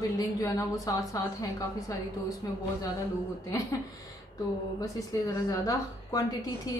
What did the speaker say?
Building जो है ना वो साथ साथ हैं काफ़ी सारी, तो इसमें बहुत ज़्यादा लोग होते हैं, तो बस इसलिए ज़रा ज़्यादा क्वांटिटी थी।